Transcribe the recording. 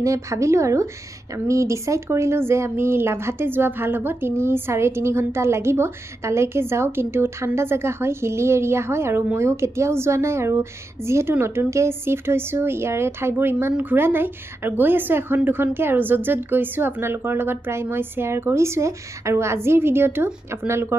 ভাবিলোঁ আৰু আমি ডিচাইড কৰিলোঁ যে আমি লাভাতে যোৱা ভাল হ'ব। 3-3.5 ঘণ্টা লাগিব, তালৈকে যাওঁ। কিন্তু ঠাণ্ডা জেগা হয়, হিলি এৰিয়া হয় আৰু ময়ো কেতিয়াও যোৱা নাই আৰু যিহেতু নতুনকৈ শ্বিফ্ট হৈছোঁ, ইয়াৰে ঠাইবোৰ ইমান ঘূৰা নাই আৰু গৈ আছোঁ এখন দুখনকৈ আৰু য'ত য'ত গৈছোঁ আপোনালোকৰ লগত প্ৰায় মই শ্বেয়াৰ কৰিছোঁৱে। আৰু আজিৰ ভিডিঅ'টো আপোনালোকৰ।